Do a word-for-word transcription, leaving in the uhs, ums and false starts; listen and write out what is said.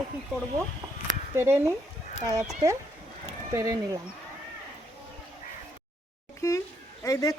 কি করব, পেরে নিই, তাই আজকে পেরে নিলাম। দেখি, এই দেখ।